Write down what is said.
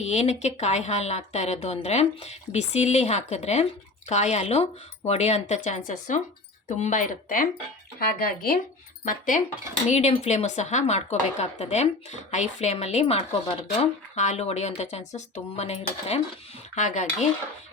ಏನಕ್ಕೆ ಕಾಯಿ ಹಾಲು ಹಾಕ್ತಾ ಇರೋದು ಅಂದರೆ, ಬಿಸಿಲಿ ಹಾಕಿದ್ರೆ ಕಾಯಿ ಹಾಲು ಒಡೆಯೋಂಥ ಚಾನ್ಸಸ್ಸು ತುಂಬ ಇರುತ್ತೆ. ಹಾಗಾಗಿ ಮತ್ತು ಮೀಡಿಯಮ್ ಫ್ಲೇಮು ಸಹ ಮಾಡ್ಕೋಬೇಕಾಗ್ತದೆ. ಹೈ ಫ್ಲೇಮಲ್ಲಿ ಮಾಡ್ಕೋಬಾರ್ದು, ಹಾಲು ಒಡೆಯುವಂಥ ಚಾನ್ಸಸ್ ತುಂಬಾ ಇರುತ್ತೆ. ಹಾಗಾಗಿ.